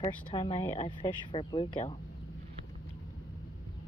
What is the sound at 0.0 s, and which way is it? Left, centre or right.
Speech, centre.